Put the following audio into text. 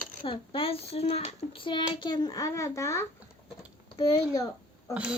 Bak ben şunu sürerken arada böyle oluyor.